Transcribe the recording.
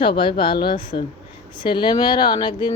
সবাই ভালো আছেন। ছেলেমেয়েরা অনেকদিন।